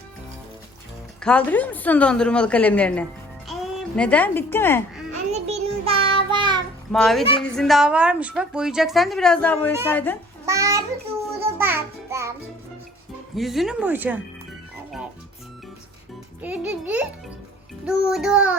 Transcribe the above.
Kaldırıyor musun dondurmalı kalemlerini? Neden? Bitti mi? Anne benim daha var. Mavi denizin daha varmış bak, boyayacak. Sen de biraz daha boyasaydın. Barbie doğru baktım. Yüzünü mü boyayacaksın? Evet. Dü dü dü. Dudu.